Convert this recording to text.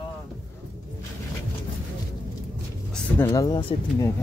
Sizdan lalla etgan.